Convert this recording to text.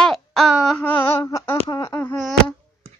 Uh-huh.